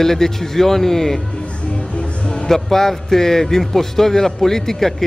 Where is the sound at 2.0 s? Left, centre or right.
Left.